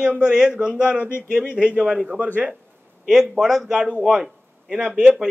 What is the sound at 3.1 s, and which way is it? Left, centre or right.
A man's voice, centre.